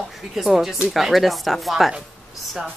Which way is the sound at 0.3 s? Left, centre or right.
Centre.